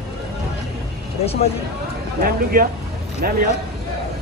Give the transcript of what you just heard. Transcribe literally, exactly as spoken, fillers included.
Reshma ji. Ma'am, look here. Ma'am, here.